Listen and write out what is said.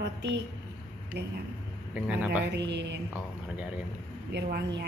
Roti dengan Dengan apa? Margarin. Oh, margarin. Biar wangi.